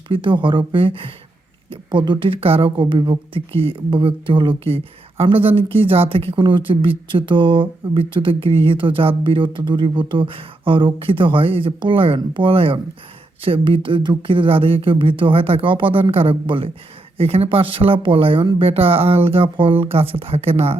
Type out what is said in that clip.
হরফে পদটির কারক ও বিভক্তি কি, বিভক্তি হলো কি? আমরা জানি কি, যা থেকে কোনো হচ্ছে বিচ্যুত বিচ্যুত গৃহীত জাত বিরত দূরীভূত রক্ষিত হয়, এই যে পলায়ন, পলায়ন, সে দুঃখিত যা থেকে কেউ ভীত হয় তাকে অপাদান কারক বলে। এখানে পাঠশালা পলায়ন, বেটা আলগা ফল গাছে থাকে না।